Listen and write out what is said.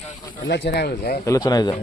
ಎಲ್ಲ ಚೆನ್ನಾಗಿದೆ ಸರ್. ಎಲ್ಲ ಚೆನ್ನಾಗಿದೆ.